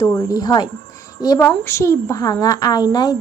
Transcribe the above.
তৈরি হয় এবং সেই ভাঙা আয়নায়।